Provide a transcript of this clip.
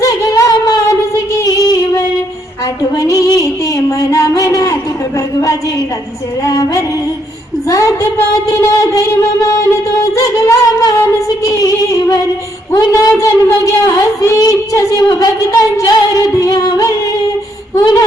जगला माणुसकीवर. आठवण येते मना मनात भगवा झेंडा दिसल्यावर. जात पात ना धर्म मानतो जगला माणुसकीवर. पुन्हा जन्म घ्या अशी इच्छा शिवभक्तांच्या हृदयावर. पुन्हा.